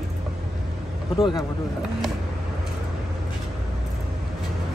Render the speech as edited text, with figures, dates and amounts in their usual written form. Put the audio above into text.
ขอโทษครับ ขอโทษครับ